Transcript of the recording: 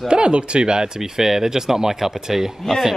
They don't look too bad, to be fair. They're just not my cup of tea, I think.